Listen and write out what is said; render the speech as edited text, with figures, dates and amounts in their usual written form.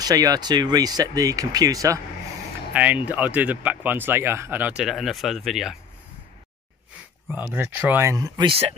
Show you how to reset the computer, and I'll do the back ones later, and I'll do that in a further video. Right, I'm going to try and reset.